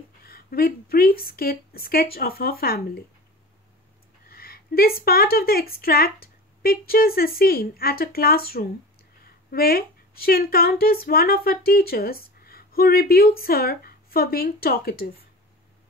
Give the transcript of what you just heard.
with brief sketch of her family. This part of the extract pictures a scene at a classroom where she encounters one of her teachers who rebukes her for being talkative.